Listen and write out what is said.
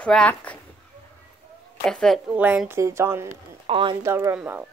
Crack if it lands on the remote.